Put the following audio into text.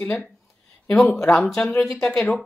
এবং রামচন্দ্রজি তাকে রক্ষা।